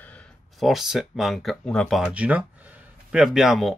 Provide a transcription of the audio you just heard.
Forse manca una pagina. Poi abbiamo